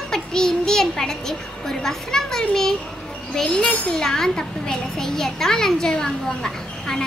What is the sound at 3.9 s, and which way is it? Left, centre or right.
A child's voice, centre.